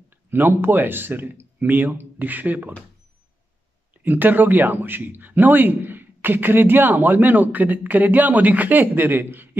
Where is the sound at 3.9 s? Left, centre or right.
Right.